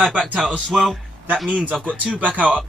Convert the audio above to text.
I backed out as well. That means I've got two back out.